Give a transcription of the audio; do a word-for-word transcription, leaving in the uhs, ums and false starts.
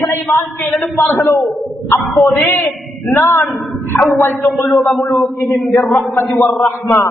வாழ்க்கையில் எடுப்பார்களோ அப்போதே நான் ஹவ்வல்து குலூப முலூகிஹிம் பிர்ரஹ்மதி வர்ரஹ்மா.